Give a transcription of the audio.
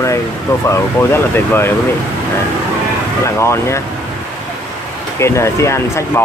Đây, tô phở của cô rất là tuyệt vời đó quý vị. Đấy, rất là ngon nhé. Kênh là Sĩ Ăn Sách Bò.